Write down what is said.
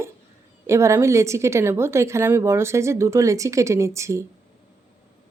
এবার আমি লেচি কেটে নেব। তো এখানে আমি বড় সাইজে দুটো লেচি কেটে নিচ্ছি।